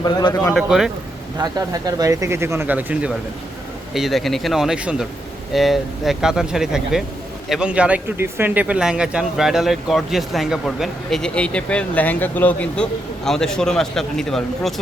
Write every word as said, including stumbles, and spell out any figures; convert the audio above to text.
নাম্বারগুলোতে contact করে ঢাকা, ঢাকার বাইরে থেকে যে কোনো কালেকশন নিতে পারবেন। এই যে দেখেন, এখানে অনেক সুন্দর কাতান শাড়ি থাকবে। এবং যারা একটু ডিফারেন্ট টাইপের লেহেঙ্গা চান, ব্রাইডালের গর্জিয়াস লেহেঙ্গা পরবেন, এই যে এই টাইপের লেহেঙ্গাগুলোও কিন্তু আমাদের শোরুমে আসলে আপনি নিতে পারবেন। প্রচুর।